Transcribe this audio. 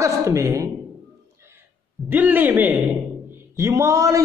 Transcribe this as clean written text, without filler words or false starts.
अगस्त में दिल्ली में हिमालय।